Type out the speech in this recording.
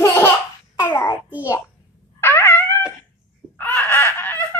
老弟。